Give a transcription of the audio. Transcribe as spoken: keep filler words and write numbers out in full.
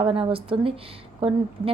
వస్తుంది. కొన్ని.